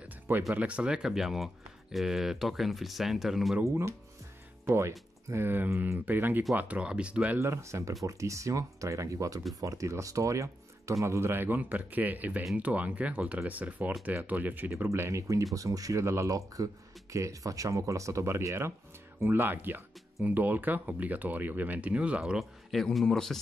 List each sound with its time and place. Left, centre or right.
0.6 s speech: right; by 3.5 s centre
3.6 s speech: right; by 7.3 s centre
7.3 s speech: right
14.9 s speech: right
15.5 s speech: right
16.0 s speech: right
19.2 s speech: right
22.4 s a man's voice: centre